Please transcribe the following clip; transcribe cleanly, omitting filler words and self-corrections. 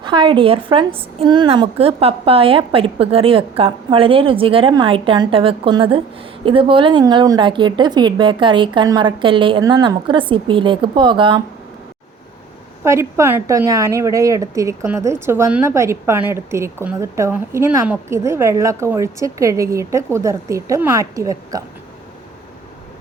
Hi dear friends, ഇന്ന് നമുക്ക് പപ്പായ പരിപ്പ് കറി വെക്കാം. വളരെ രുചികരമായിട്ടാണ് ട്ടോ വെക്കുന്നത്. ഇതുപോലെ നിങ്ങൾ ഉണ്ടാക്കിയിട്ട് ഫീഡ്ബാക്ക് അറിയിക്കാൻ മറക്കല്ലേ. എന്നാൽ നമുക്ക് റെസിപ്പിയിലേക്ക് പോകാം. പരിപ്പാണ് കേട്ടോ ഞാനിവിടെ എടുത്തിരിക്കുന്നത്. ചുവന്ന പരിപ്പാണ് എടുത്തിരിക്കുന്നത് കേട്ടോ. ഇനി നമുക്കിത് വെള്ളമൊക്കെ ഒഴിച്ച് കഴുകിയിട്ട് കുതിർത്തിയിട്ട് മാറ്റി വെക്കാം.